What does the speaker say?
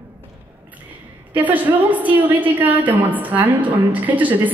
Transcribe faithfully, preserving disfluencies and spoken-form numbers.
Der Verschwörungstheoretiker, Demonstrant und kritische